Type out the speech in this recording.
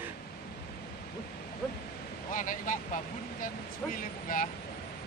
Wah, nek iwak babon kan suwile munggah.